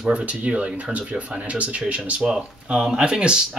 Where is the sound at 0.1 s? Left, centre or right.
Right.